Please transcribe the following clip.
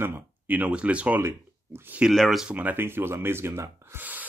You know, with Liz Hurley. Hilarious film, and I think he was amazing in that.